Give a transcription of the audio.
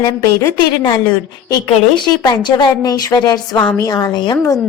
పేరు తిరునల్లూరు. ఇక్కడే శ్రీ పంచవర్ణేశ్వరర్ స్వామి ఆలయం ఉంది.